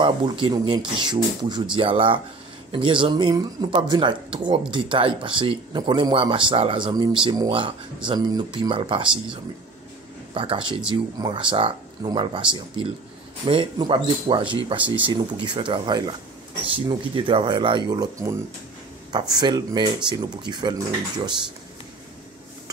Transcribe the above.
Boul ke nou gen ki cho pou jodi a la. Ebyen zanmi m, nou pap vin ak twòp detay paske nou konnen mwa mas la la zanmi m se mwa zanmi m nou pi mal pase zanmi m. Pa kache di w mwa sa nou mal pase anpil. Men nou pap dekouraje paske se nou pou ki fè travay la. Si nou kite travay la yon lòt moun pap fè l, men se nou pou ki fè l, nou just.